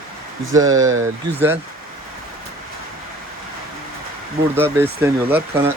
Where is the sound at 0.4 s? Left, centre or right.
Right.